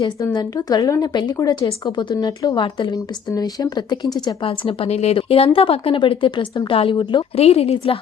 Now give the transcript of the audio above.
చేస్తుందంటూ త్వరలోనే పెళ్లి కూడా చేసుకోబోతున్నట్లు వార్తలు వినిపిస్తున్న విషయం ప్రత్యేకించి చెప్పాల్సిన పని లేదు. ఇదంతా పక్కన పెడితే ప్రస్తుతం టాలీవుడ్ లో రీ రిలీజ్ ల